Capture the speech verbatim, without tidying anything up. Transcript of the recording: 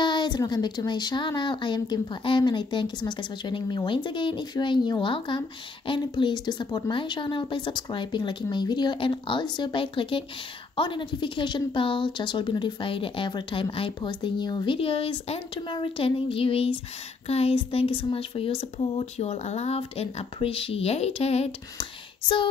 Guys, and welcome back to my channel. I am Kimpo M and I thank you so much guys for joining me once again. If you are new, welcome, and please do support my channel by subscribing, liking my video, and also by clicking on the notification bell, just will be notified every time I post the new videos. And to my returning viewers, guys, thank you so much for your support. You all are loved and appreciated. So